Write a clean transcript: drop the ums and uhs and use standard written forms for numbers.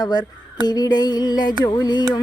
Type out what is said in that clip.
അവർക്കിവിടെയില്ല ജോലിയും.